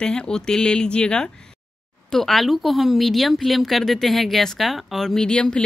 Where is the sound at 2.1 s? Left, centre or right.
Centre.